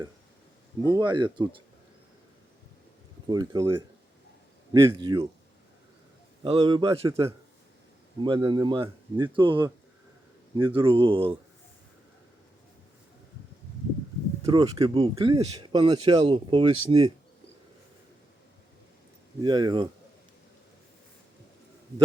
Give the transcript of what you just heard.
Буває тут кое-коли мільдью. Але ви бачите, в мене нема ні того, ні другого. Трошки був клещ поначалу, по весні. Я його.